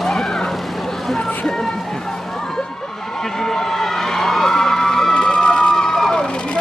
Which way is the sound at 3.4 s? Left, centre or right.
Centre.